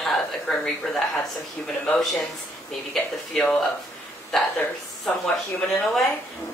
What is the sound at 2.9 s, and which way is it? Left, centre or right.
Speech, centre.